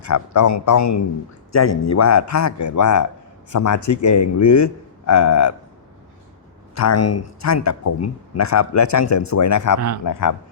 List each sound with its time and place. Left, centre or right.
0.0 s a man's voice: left
6.7 s a man's voice: left